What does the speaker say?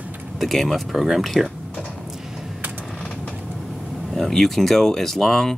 The game I've programmed here. Now, you can go as long